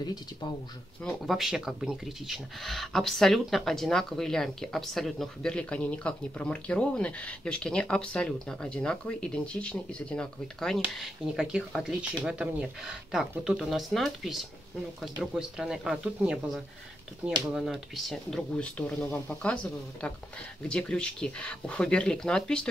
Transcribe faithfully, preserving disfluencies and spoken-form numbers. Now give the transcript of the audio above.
Видите, поуже. Ну, вообще как бы не критично. Абсолютно одинаковые лямки. Абсолютно. У Фаберлик они никак не промаркированы. Девочки, они абсолютно одинаковые, идентичны, из одинаковой ткани. И никаких отличий в этом нет. Так, вот тут у нас надпись. Ну-ка, с другой стороны. А, тут не было. Тут не было надписи. Другую сторону вам показываю. Вот так, где крючки. У Фаберлик надпись.